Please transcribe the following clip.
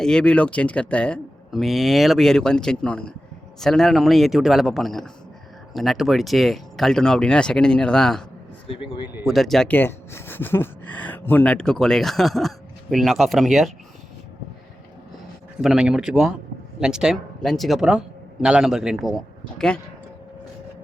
ये भी लोग சேஞ்ச் करता है. மேலே போய் ஏறி உட்காந்து சேஞ்ச் பண்ணுவானுங்க. சில நேரம் நம்மளையும் ஏற்றி விட்டு வேலை பார்ப்பானுங்க. அங்கே நட்டு போயிடுச்சு, கழட்டணும் அப்படின்னா செகண்ட் இன்ஜினியர் தான். उधर जाके वो नट को खोलेगा. Will knock off from here. இப்போ நம்ம இங்கே முடிச்சுக்குவோம். Lunch time. லஞ்சுக்கு அப்புறம் நாலாம் நம்பர் கிரேன் போவோம். ஓகே.